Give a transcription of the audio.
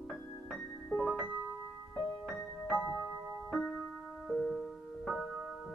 (no speech)